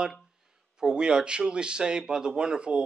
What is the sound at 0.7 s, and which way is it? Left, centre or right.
Speech, centre.